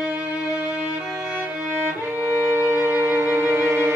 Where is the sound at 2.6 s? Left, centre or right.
Right.